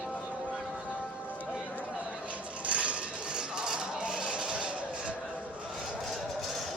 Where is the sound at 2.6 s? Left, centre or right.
Right.